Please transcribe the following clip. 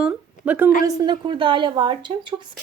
Bakın burasında kurdale var. Çok çok.